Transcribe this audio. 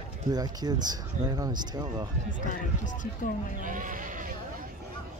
Dude, that kid's right on his tail though. He's got it. Just keep going, Waylon.